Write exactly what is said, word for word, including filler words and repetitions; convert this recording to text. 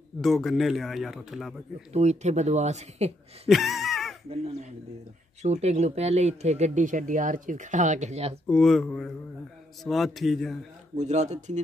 दो गन्ने लिया यार उत्थों लभ के। तू इत्थे बदमाश है। शूटिंग नूं पहले इत्थे गड्डी शड्डी हर चीज खड़ा के जा। ओए होए होए, स्वाद थी जा। गुजरात।